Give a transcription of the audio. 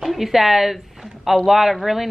He says a lot of really